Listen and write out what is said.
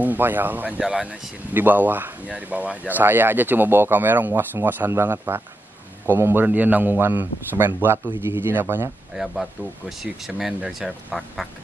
Pak, ya Allah. Kan jalannya sini. Di bawah. Iya, di bawah jalan. Saya aja cuma bawa kamera nguas-nguasan banget, Pak. Komo meureun dia nanggungan semen batu hiji-hijinya, Pak nya. Aya batu, kesik, semen dari saya tak-tak.